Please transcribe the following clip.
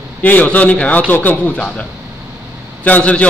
因为有时候你可能要做更复杂的，这样是不是就？